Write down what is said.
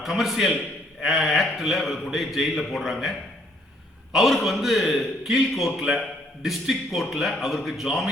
Commercial ஆக்டில் அவர் கொண்டு ஜெயிலில் போடுறாங்க. அவருக்கு வந்து கீழ் கோர்ட்டில், டிஸ்ட்ரிக்ட் கோர்ட்டில் அவருக்கு ஜாமீன்.